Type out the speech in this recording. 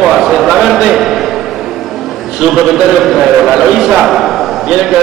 A Sierra Verde, su propietario Jairo Laloiza, viene.